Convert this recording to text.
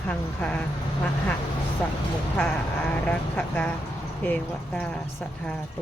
gaṅgā mahāsamuddā ārakkhakā devatā sadā.